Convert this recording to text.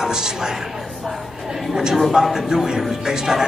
On a slab. What you're about to do here is based on